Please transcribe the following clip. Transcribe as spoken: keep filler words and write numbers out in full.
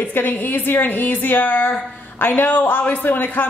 It's getting easier and easier. I know obviously when it comes